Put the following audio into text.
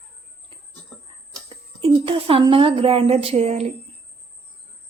ఇంత సన్నగా గ్రైండర్ చేయాలి.